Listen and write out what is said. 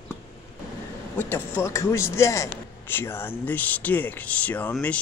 What the fuck? Who's that? John the Stick, saw Miss.